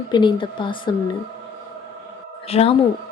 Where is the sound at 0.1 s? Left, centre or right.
Centre.